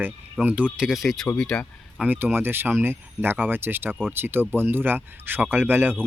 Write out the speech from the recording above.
এবং দূর থেকে সেই ছবিটা আমি তোমাদের সামনে দেখাবার চেষ্টা করছি। তো বন্ধুরা, সকালবেলা।